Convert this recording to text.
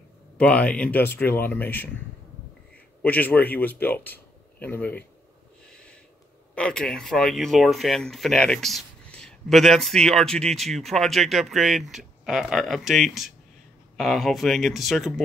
by Industrial Automation, which is where he was built in the movie. Okay, for all you lore fanatics. But that's the R2-D2 project upgrade, our update. Hopefully I can get the circuit board.